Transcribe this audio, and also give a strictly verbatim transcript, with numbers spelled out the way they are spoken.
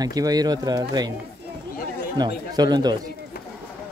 Aquí va a ir otra reina. No, solo en dos.